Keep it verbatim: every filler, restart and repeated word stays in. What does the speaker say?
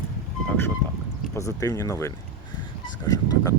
Так що так, позитивні новини, скажімо так.